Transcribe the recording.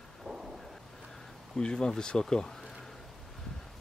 Kuźwa wysoko.